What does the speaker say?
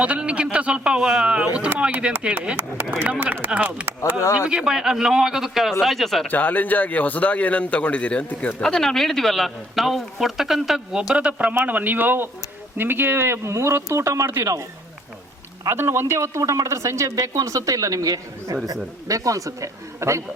ಮೊದಲಿನಕ್ಕಿಂತ ಸ್ವಲ್ಪ ಉತ್ತಮವಾಗಿದೆ ಅಂತ ಹೇಳಿ ನಮ್ಗೆ. ಹೌದು, ನಿಮಗೆ ಭಯ ನೋವಾಗೋದು ಸಹಜ ಸರ್. ಚಾಲೆಂಜ್ ಆಗಿ ಹೊಸದಾಗಿ ಏನನ್ನು ತಗೊಂಡಿದ್ದೀರಿ ಅಂತ ಕೇಳ್ತಾರೆ. ಅದೇ ನಾವು ಹೇಳಿದ್ವಲ್ಲ, ನಾವು ಕೊಡ್ತಕ್ಕಂಥ ಗೊಬ್ಬರದ ಪ್ರಮಾಣವನ್ನು ನೀವು ನಿಮಗೆ ಮೂರೊತ್ತು ಊಟ ಮಾಡ್ತೀವಿ ನಾವು, ಅದನ್ನು ಒಂದೇ ಹೊತ್ತು ಊಟ ಮಾಡಿದ್ರೆ ಸಂಜೆ ಬೇಕು ಅನ್ಸುತ್ತೆ ಇಲ್ಲ ನಿಮಗೆ? ಸರಿ ಸರಿ. ಬೇಕು ಅನ್ಸುತ್ತೆ ಅದೇ.